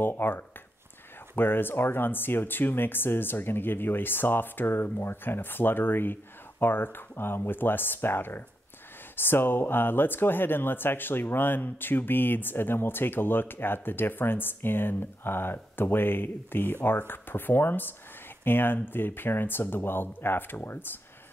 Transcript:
Arc, whereas argon CO2 mixes are going to give you a softer, more kind of fluttery arc with less spatter. So let's go ahead and let's actually run two beads, and then we'll take a look at the difference in the way the arc performs and the appearance of the weld afterwards.